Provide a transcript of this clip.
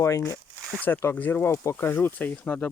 Це так, зірвав, покажу, це їх треба.